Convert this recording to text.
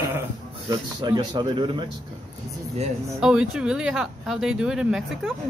That's, I guess, how they do it in Mexico. Yes. Oh, it's really how they do it in Mexico?